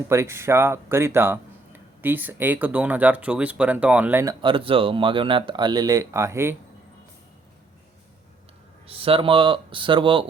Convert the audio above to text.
परीक्षाकरिता 30/1/2024पर्यंत online अर्ज मागवण्यात आलेले आहे. सर्व सर्व.